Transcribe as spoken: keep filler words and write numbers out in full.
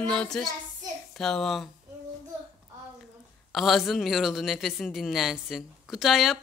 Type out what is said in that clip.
Otur. Gelsin. Tamam. Yoruldu ağzım. Ağzın mı yoruldu, nefesin dinlensin. Kutay yap.